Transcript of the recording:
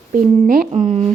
പിന്നെ.